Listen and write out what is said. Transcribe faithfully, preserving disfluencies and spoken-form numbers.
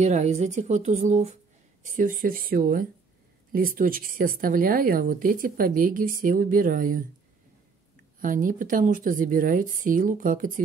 Убираю из этих вот узлов. Все-все-все. Листочки все оставляю, а вот эти побеги все убираю. Они потому что забирают силу, как и цветы.